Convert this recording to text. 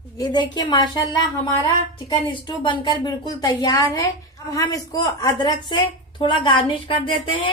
ये देखिए माशाल्लाह हमारा चिकन स्टू बनकर बिल्कुल तैयार है। अब हम इसको अदरक से थोड़ा गार्निश कर देते हैं।